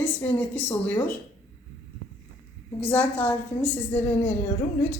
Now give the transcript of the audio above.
Ve nefis oluyor. Bu güzel tarifimi sizlere öneriyorum. Lütfen.